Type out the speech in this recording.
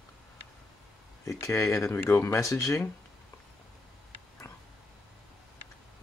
Okay, and then we go messaging.